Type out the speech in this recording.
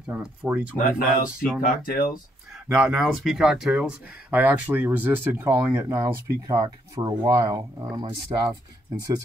Down at 4025. Not Niles Peacock Tails? Not Niles Peacock Tails. I actually resisted calling it Niles Peacock for a while. My staff insisted.